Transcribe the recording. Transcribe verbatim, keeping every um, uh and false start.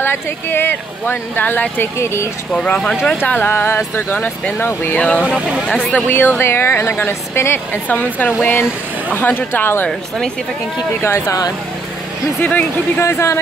Ticket, one dollar ticket each for a hundred dollars. They're gonna spin the wheel. That's the wheel there, and they're gonna spin it, and someone's gonna win a hundred dollars. Let me see if I can keep you guys on. Let me see if I can keep you guys on.